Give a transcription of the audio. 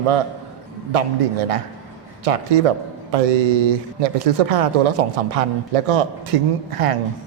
ว่า ดำดิ่งเลยนะ จากที่แบบไป เนี่ยไปซื้อเสื้อผ้าตัวละ2-3 พัน แล้วก็ทิ้งห่าง